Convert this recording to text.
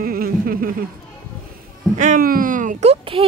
Cookie.